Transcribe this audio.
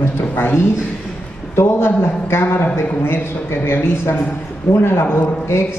Nuestro país, todas las cámaras de comercio que realizan una labor